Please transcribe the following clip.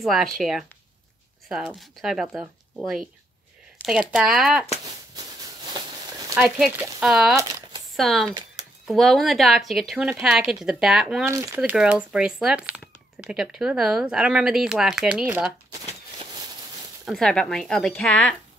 Last year. So, sorry about the light. So I got that. I picked up some glow in the dark. So you get two in a package. The bat ones for the girls' bracelets. So I picked up two of those. I don't remember these last year neither. I'm sorry about my other cat.